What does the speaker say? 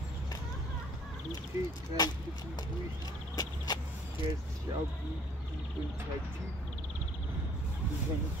Tuesday, 30 August, 30 August 25.